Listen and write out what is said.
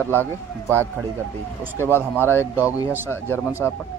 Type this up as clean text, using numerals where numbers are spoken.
लाके बाइक खड़ी कर दी। उसके बाद हमारा एक डॉगी है जर्मन शेफर्ड।